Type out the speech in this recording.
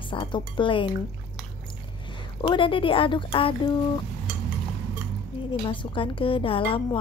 Atau plain. Udah deh diaduk-aduk. Ini dimasukkan ke dalam.